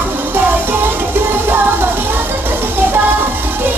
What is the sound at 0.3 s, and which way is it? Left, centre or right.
Music, right.